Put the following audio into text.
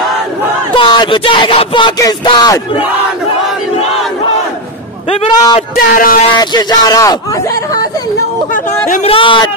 कौन बचाएगा पाकिस्तान? इमरान तेरा एक इशारा, इमरान।